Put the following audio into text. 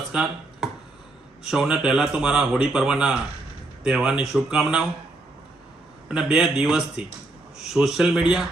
નમસ્કાર સૌને. પહેલાં તો મારા હોળી પર્વના તહેવારની શુભકામનાઓ. અને 2 દિવસથી સોશિયલ મીડિયા.